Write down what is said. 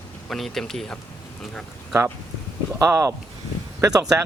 วันนี้เต็มที่ครับ ครับ ครับ อ้อเพชรสองแสง。